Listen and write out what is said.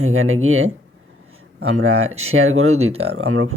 এখানে গিয়ে আমরা শেয়ার করেও দিতে পারবো। আমরা।